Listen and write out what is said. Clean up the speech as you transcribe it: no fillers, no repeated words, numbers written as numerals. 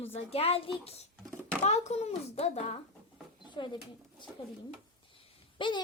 Geldik. Balkonumuzda da şöyle bir çıkarayım. Benim